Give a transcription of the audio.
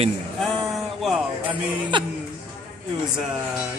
Well, I mean, it was.